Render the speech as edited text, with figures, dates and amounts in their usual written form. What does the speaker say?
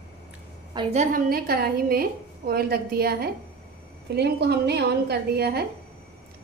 और इधर हमने कढ़ाई में ऑयल रख दिया है, फ्लेम को हमने ऑन कर दिया है।